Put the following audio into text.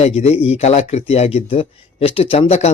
ಆಗಿದೆ ಈ ಕಲಾಕೃತಿಯಾಗಿದ್ದು ಎಷ್ಟು ಚಂದ.